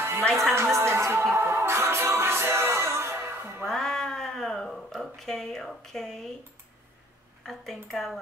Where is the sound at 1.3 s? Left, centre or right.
Right.